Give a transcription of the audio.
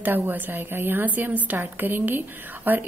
हुआ जाएगा। यहाँ से हम स्टार्ट करेंगे और।